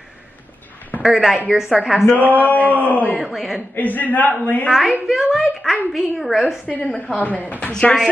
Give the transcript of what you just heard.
Or that your sarcastic comments wouldn't land. Is it not landing? I feel like I'm being roasted in the comments by